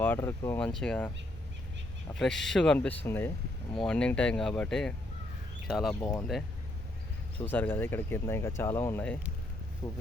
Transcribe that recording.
వాటర్కు మంచిగా ఫ్రెష్గా అనిపిస్తుంది. మార్నింగ్ టైం కాబట్టి చాలా బాగుంది. చూసారు కదా, ఇక్కడ కింద ఇంకా చాలా ఉన్నాయి.